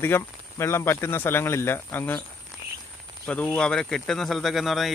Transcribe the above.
അധികം വെള്ളം പറ്റുന്ന സ്ഥലങ്ങളില്ല. അങ്ങ് ഇപ്പോൾ അവരെ കെട്ടുന്ന സ്ഥലത്തൊക്കെ എന്ന് പറഞ്ഞാൽ.